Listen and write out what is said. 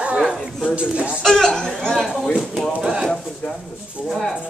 And further back, way before all this stuff was done, the school.